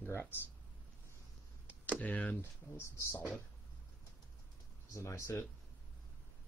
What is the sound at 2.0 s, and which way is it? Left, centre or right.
Speech, left.